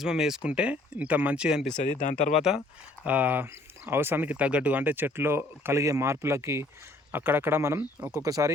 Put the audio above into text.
వేసుకుంటే ఇంత మంచిగా అనిపిస్తుంది. దాని తర్వాత అవసరానికి తగ్గట్టు అంటే చెట్టులో కలిగే మార్పులకి అక్కడక్కడ మనం ఒక్కొక్కసారి.